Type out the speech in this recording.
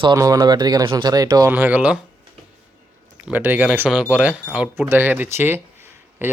On হবে না battery connection ছাড়া, এটাও অন হয়ে গেল ব্যাটারি কানেকশনের পরে। আউটপুট দেখিয়ে দিচ্ছি। এই।